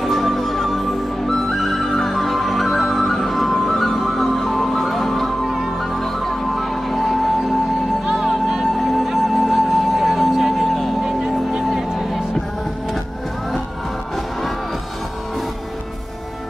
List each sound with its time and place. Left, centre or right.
0.0 s music: centre
5.8 s music: centre
8.0 s music: centre
11.0 s music: centre